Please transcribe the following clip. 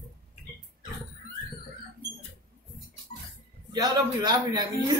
Y'all don't be laughing at me.